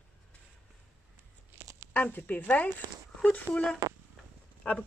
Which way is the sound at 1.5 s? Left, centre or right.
Right.